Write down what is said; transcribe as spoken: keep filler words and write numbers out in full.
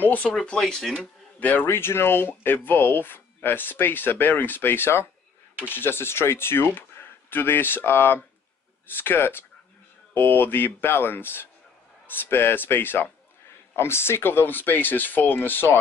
I'm also replacing the original Evolve uh, spacer, bearing spacer, which is just a straight tube, to this uh, skirt or the balance sp spacer. I'm sick of those spacers falling aside.